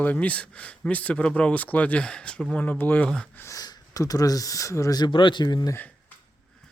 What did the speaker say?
Але місце прибрав у складі, щоб можна було його тут розібрати, і він не.